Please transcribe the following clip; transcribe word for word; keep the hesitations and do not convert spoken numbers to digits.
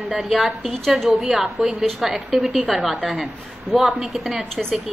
अंदर, या टीचर जो भी आपको इंग्लिश का एक्टिविटी करवाता है वो आपने कितने अच्छे से किया।